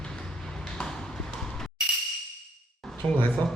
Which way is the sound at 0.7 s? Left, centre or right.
Left.